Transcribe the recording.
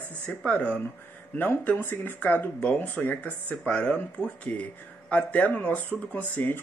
Se separando. Não tem um significado bom sonhar que está se separando, porque até no nosso subconsciente,